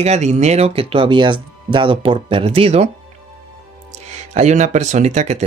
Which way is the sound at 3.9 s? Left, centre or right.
Right.